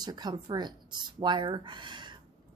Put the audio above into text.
Circumference wire.